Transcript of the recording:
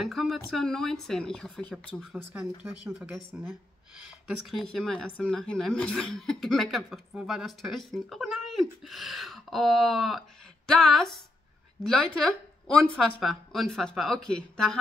Dann kommen wir zur 19. Ich hoffe, ich habe zum Schluss keine Türchen vergessen, ne? Das kriege ich immer erst im Nachhinein mit, wenn gemeckert wird. Wo war das Türchen? Oh nein! Oh, das, Leute, unfassbar, unfassbar. Okay, da